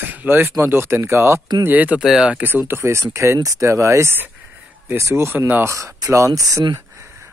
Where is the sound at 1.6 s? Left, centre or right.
Centre.